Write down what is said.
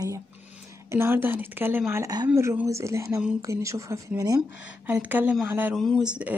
النهاردة هنتكلم على أهم الرموز اللي إحنا ممكن نشوفها في المنام. هنتكلم على رموز.